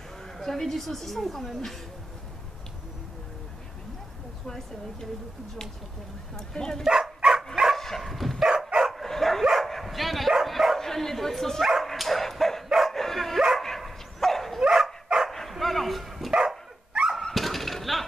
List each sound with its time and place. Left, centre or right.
0.4 s a woman's voice: centre
6.3 s speech: centre
6.8 s dog: centre
7.7 s dog: centre
8.4 s dog: centre
8.9 s dog: centre
9.7 s bow-wow: centre
10.8 s bow-wow: centre
11.6 s dog: centre
14.6 s dog: centre
15.2 s dog: centre
16.3 s dog: centre
17.0 s a sound: right
17.3 s dog: centre